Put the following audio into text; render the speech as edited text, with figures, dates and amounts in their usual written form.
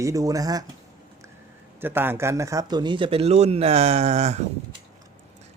ดูนะฮะ จะต่างกันนะครับ ตัวนี้จะเป็นรุ่น